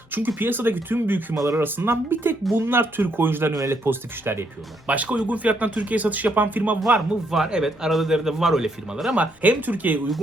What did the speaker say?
Çünkü piyasadaki tüm büyük firmalar arasından bir tek bunlar Türk oyuncularına yönelik pozitif işler yapıyorlar. Başka uygun fiyattan Türkiye'ye satış yapan firma var mı? Var. Evet, arada derede var öyle firmalar ama hem Türkiye'ye uygun